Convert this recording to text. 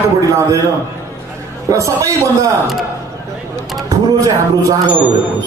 बढी लाँदैन। र सबैभन्दा ठुलो चाहिँ हाम्रो जाँगर हो। हेर्नुहोस्।